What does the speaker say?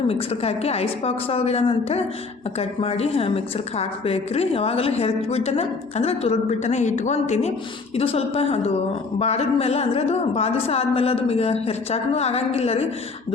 ಮಿಕ್ಸರ್ಗೆ ಹಾಕಿ ice box ಒಳಗಿಡೋಣಂತ cut ಮಾಡಿ ಮಿಕ್ಸರ್ಗೆ ಹಾಕ್ಬೇಕು ರೀ. ಯಾವಾಗಲೂ ಹೆರ್ಚ್ಬಿಟ್ಟನೆ, ಅಂದ್ರೆ ತುರಿದ್ಬಿಟ್ಟನೆ ಇಟ್ಕೊತೀನಿ. ಇದು ಸ್ವಲ್ಪ ಅದು ಬಾಡಿದ ಮೇಲೆ, ಅಂದ್ರೆ ಅದು ಭಾಳ ದಿವಸ ಆದಮೇಲೆ ಅದು ಹೆರ್ಚಾಕೂ ಆಗಂಗಿಲ್ಲ ರೀ. ಅದು.